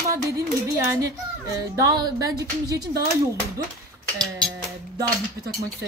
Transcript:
Ama dediğim gibi yani daha bence Kim Min-jae için daha iyi olurdu. Daha büyük bir takıma gitse.